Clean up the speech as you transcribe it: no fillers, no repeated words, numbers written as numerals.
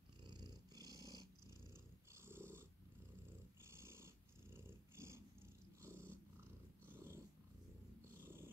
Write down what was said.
(no speech)